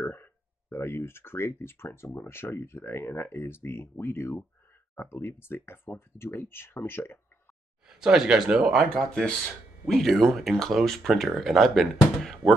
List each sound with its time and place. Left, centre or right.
0.0 s a sound: left
2.0 s speech: left
7.8 s speech: centre
8.8 s speech: centre